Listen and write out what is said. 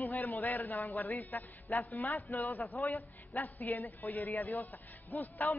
Mujer moderna, vanguardista, las más novedosas joyas las tiene Joyería Diosa. Gustavo.